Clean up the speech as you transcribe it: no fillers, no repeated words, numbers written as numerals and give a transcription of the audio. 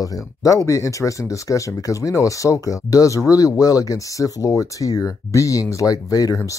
Him. That would be an interesting discussion because we know Ahsoka does really well against Sith Lord tier beings like Vader himself.